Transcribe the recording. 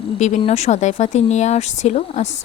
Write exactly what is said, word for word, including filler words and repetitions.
বিভিন্ন সদাইপাতি নিয়ে আসছিল।